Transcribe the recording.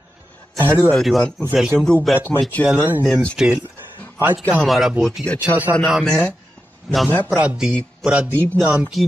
Hello everyone, welcome to back my channel name style. आज का हमारा बहुत ही अच्छा सा नाम है प्रदीप। प्रदीप नाम की।